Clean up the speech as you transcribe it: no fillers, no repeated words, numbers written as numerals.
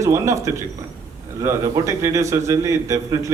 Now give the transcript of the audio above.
One of the treatment. Robotic radio surgery definitely.